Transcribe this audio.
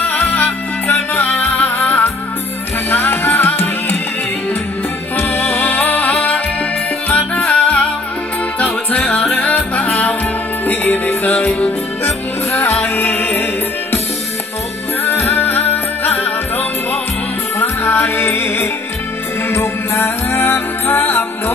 เดินมา โอ้ มะนาวเจ้าเชื่อหรือเปล่าพี่ไม่เคยอึบใคร ตกน้ำข้ามดงพงไพร บุกน้ำข้ามด